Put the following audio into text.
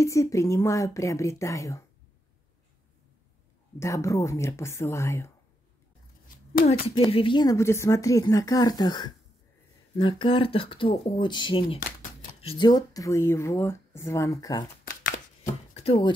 Принимаю, приобретаю. Добро в мир посылаю. Ну, а теперь Вивьена будет смотреть на картах. На картах, кто очень ждет твоего звонка. Кто